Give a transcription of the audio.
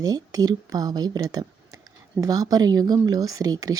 తిరుప్పావై వ్రతం. ద్వాపర యుగంలో శ్రీకృష్ణ.